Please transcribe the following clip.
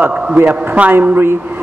Were primary.